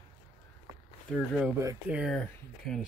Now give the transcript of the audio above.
Third row back there, you can kind of